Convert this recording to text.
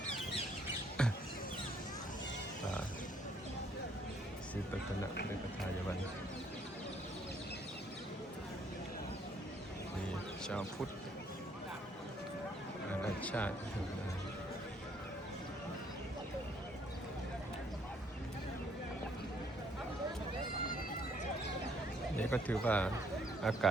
ป่า ศรีปัตนะปริปทายวัน มีชาวพุทธ นานาชาติ นี่ก็ถือว่าอากาศ